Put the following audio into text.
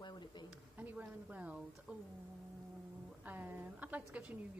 Where would it be? Anywhere in the world. Oh, I'd like to go to New